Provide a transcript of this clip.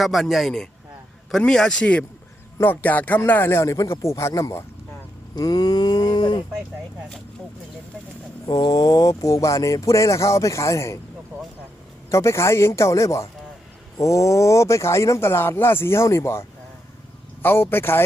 ครับบ้านใหญ่นี่ ค่ะ เพิ่นมีอาชีพนอกจากทำนาแล้วนี่เพิ่นก็ปลูกผักนำบ่ ค่ะ อืม บ่ได้ไปไสค่ะก็ปลูกเล่นๆไปจังซั่น โอ้ปลูกบ้านนี่ผู้ใดล่ะครับเอาไปขายให้ เจ้าของค่ะ เจ้าไปขายเองเจ้าเลยบ่ ค่ะ โอ้ไปขายอยู่น้ำตลาดราศีเฮานี่บ่ ค่ะ เอาไปขาย